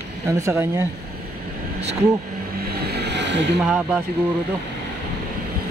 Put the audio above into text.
Ano sa kanya? Screw. Medyo mahaba siguro to.